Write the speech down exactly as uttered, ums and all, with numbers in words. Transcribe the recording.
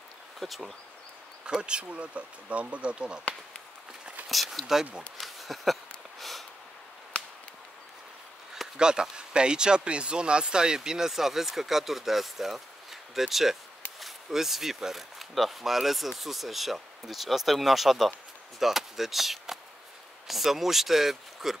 Căciulă. Căciulă, tată, dar am băgat-o în apă. Dai bun. Gata. Pe aici, prin zona asta, e bine să aveți căcaturi de astea. De ce? Îs vipere. Da. Mai ales în sus, în șa. Deci asta e un așa, da. Da, deci să muște cârpe.